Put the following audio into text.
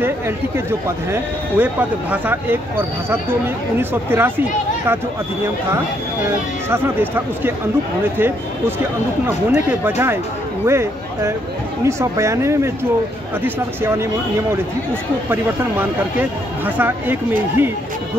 LT के जो पद हैं वे पद भाषा 1 और भाषा 2 में 1983 का जो अधिनियम था, शासनादेश था, उसके अनुरूप होने थे। उसके अनुरूप न होने के बजाय वे 1992 में जो अधिस्नातक सेवा नियमावली थी उसको परिवर्तन मान करके भाषा 1 में ही